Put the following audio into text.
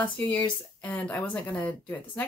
Last few years, and I wasn't going to do it this next.